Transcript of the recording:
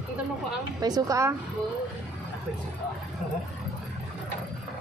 Ito mo ko ang. Pay suka ah.